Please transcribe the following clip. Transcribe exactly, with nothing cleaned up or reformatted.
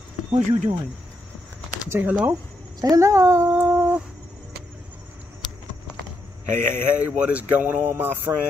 What you doing? Say hello? Say hello. Hey, hey, hey, what is going on, my friend?